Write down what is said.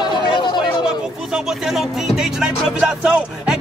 Começo foi uma confusão, você não se entende na improvisação. É.